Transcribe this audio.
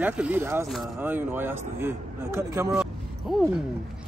Y'all could leave the house now. I don't even know why y'all still here. Like, cut the camera off. Ooh.